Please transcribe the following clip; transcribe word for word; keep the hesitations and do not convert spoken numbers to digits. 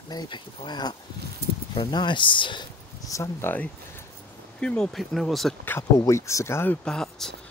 Many people out for a nice Sunday. A few more people than there was a couple of weeks ago, but